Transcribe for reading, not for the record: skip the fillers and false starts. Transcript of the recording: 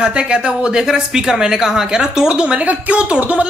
कहता है वो देख रहा है स्पीकर, मैंने कहा हाँ। कह रहा तोड़ दूं, मैंने कहा क्यों तोड़ दूं, मतलब।